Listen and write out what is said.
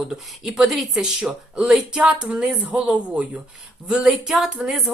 І подивіться, що летять вниз головою. Летять вниз.